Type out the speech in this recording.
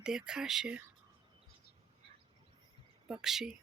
દેખાશે પક્ષી.